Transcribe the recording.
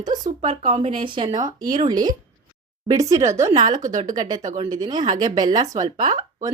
Super combination. ಈರುಳ್ಳಿ ಬಿಡಿಸಿರೋದು 4 ದೊಡ್ಡ ಗಡ್ಡೆ ತೊಗೊಂಡಿದ್ದೀನಿ. ಹಾಗೆ ಬೆಲ್ಲ ಸ್ವಲ್ಪ.